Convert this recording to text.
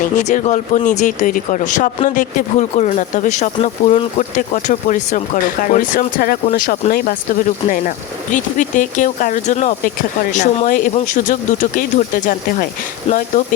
নিজের গল্প নিজেই তৈরি করো। স্বপ্ন দেখতে ভুল করো না, তবে স্বপ্ন পূরণ করতে কঠোর পরিশ্রম করো, কারণ পরিশ্রম ছাড়া কোনো স্বপ্নই বাস্তবে রূপ নেয় না। পৃথিবীতে কেউ কারোর জন্য অপেক্ষা করে না। সময় এবং সুযোগ দুটোকেই ধরতে জানতে হয়, নয়তো।